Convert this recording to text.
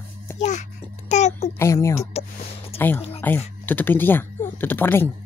Ya, takut. Ayo Mio. Ayo, ayo, tutup pintunya. Tutup hordeng.